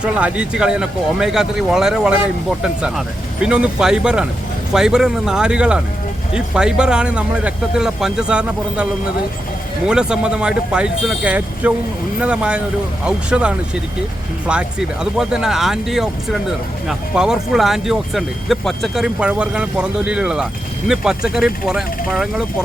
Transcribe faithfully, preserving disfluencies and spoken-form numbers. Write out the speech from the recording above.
അലിയിച്ച് കളയാനൊക്കെ omega three വളരെ വളരെ importance ആണ്. പിന്നെ ഒന്ന് ഫൈബറാണ്. ഫൈബർ എന്ന നാരുകളാണ്. ഈ ഫൈബറാണ് നമ്മുടെ രക്തത്തിലുള്ള പഞ്ചസാരനെ പുറന്തള്ളുന്നത്. മൂലസംബന്ധമായിട്ട് പൈൽസിനൊക്കെ ഏറ്റവും ഉന്നതമായ ഒരു ഔഷധമാണ് ശരിക്ക് ഫ്ലാക്സീഡ്. അതുപോലെ തന്നെ anti oxidant, powerful anti oxidant. ഇത് പച്ചക്കറിയും പഴവർഗ്ഗങ്ങളും പുറന്തൊലിയിലുള്ളതാണ്. ഇന്ന് പച്ചക്കറിയും പുറ പഴങ്ങളും പുറ.